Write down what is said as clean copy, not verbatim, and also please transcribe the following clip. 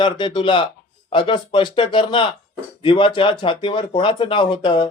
विचारते तुला, अगं स्पष्ट कर ना, जीवाच्या छातीवर कोणाचं नाव होतं?